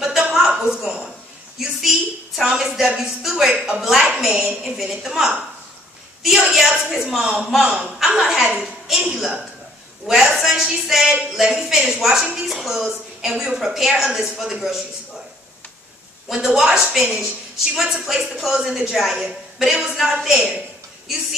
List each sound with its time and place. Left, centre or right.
0.5 s a sound: centre
1.6 s a woman's voice: centre
16.3 s a woman's voice: centre